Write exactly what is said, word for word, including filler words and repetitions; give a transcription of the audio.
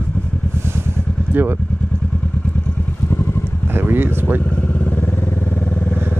Yeah, here he is, wait.